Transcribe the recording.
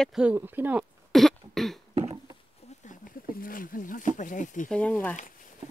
ห็ดผึ้งพี่น้อง โอ้ ตาย มันคือเป็นน้ำ คันนี้เฮาจะไปได้ติ ก็ยังว่า